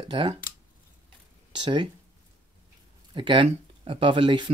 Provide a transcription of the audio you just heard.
There, 2, again above a leaf.